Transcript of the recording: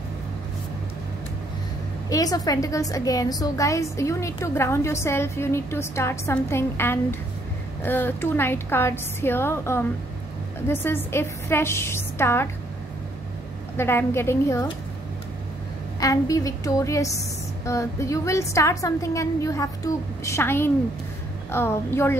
Ace of Pentacles again. So guys, you need to ground yourself, you need to start something, and two Knight cards here. This is a fresh start that I'm getting here, and be victorious. You will start something and you have to shine your